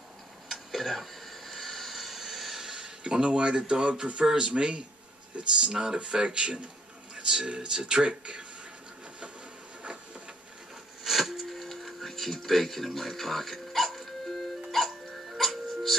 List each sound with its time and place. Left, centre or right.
0.5 s a sound: centre
2.7 s speech: right
11.1 s music: centre